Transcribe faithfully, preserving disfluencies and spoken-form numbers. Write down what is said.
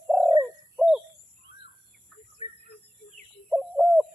(no speech)